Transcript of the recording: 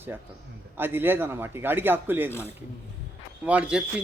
చేస్తాడు. అది లేదన్నమాట. ఇక అడిగే హక్కు లేదు మనకి. వాడు చెప్పింది.